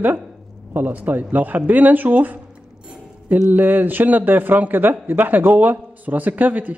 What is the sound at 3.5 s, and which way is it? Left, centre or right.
Speech, right.